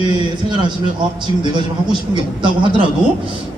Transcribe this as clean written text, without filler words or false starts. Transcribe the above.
생활하시면 지금 내가 지금 하고 싶은 게 없다고 하더라도.